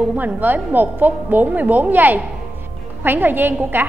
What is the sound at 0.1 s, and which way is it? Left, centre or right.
A woman's voice, right.